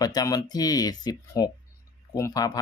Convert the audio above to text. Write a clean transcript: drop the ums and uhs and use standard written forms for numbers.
ประจำวันที่ 16 กุมภาพันธ์